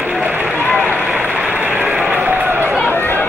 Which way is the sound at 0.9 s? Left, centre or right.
Right.